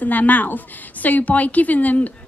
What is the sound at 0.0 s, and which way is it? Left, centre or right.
A woman's voice, left.